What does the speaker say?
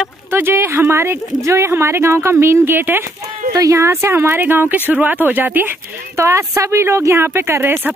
तो जो ये हमारे गांव का मेन गेट है, तो यहाँ से हमारे गांव की शुरुआत हो जाती है। तो आज सभी लोग यहाँ पे कर रहे हैं। सब।